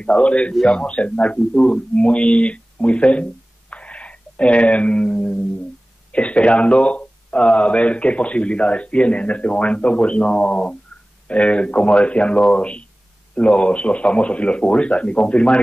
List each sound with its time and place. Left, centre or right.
0.0 s speech: centre